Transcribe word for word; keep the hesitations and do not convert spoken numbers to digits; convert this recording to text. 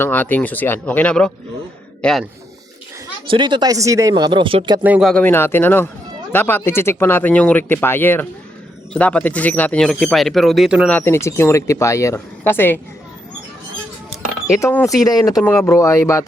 Ng ating susian. Okay na, bro? Ayan. So dito tayo sa C D I, mga bro. Shortcut na yung gagawin natin, ano. Dapat i-check pa natin yung rectifier. So dapat i-check natin yung rectifier. Pero dito na natin i-check yung rectifier. Kasi itong C D I na to, mga bro, ay battery.